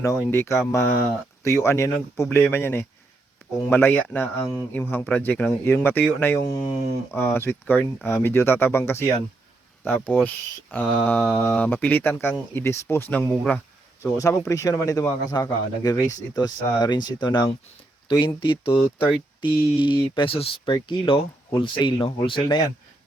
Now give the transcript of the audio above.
No, hindi ka matuyuan, yan ang problema niyan eh. Kung malaya na ang imong project, yung matuyo na yung sweet corn, medyo tatabang kasi yan. Tapos mapilitan kang i-dispose ng mura. So sa presyo naman ito mga kasaka, nagre-raise ito sa range ito ng 20 to 30 pesos per kilo wholesale, no? Wholesale na yan.